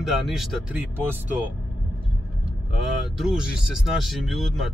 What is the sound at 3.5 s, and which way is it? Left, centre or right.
Speech, centre.